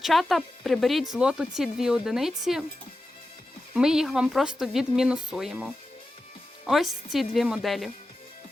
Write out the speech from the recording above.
Дівчата, приберіть з лоту ці дві одиниці, ми їх вам просто відмінусуємо. Ось ці дві моделі.